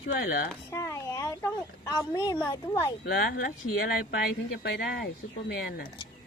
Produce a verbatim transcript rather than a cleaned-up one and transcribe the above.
ช่วยเหรอ ใช่แล้วต้องเอามีดมาด้วย เหรอ แล้วขี่อะไรไปถึงจะไปได้ซูเปอร์แมนน่ะ